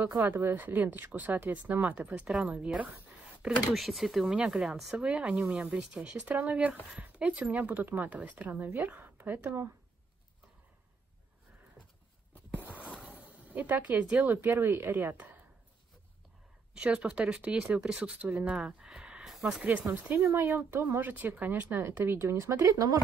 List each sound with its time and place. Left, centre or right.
0.1 s speech: right
3.7 s speech: centre
5.0 s speech: centre
12.5 s a sound: right
12.8 s a sound: centre
13.1 s speech: centre
16.7 s speech: centre
19.9 s speech: right